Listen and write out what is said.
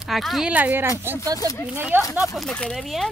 Aquí la viera. Entonces vine yo, no, pues me quedé viendo.